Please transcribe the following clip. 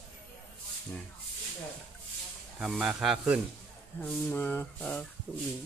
นะ ทำมาค้าขึ้น ทำมาค้าขึ้น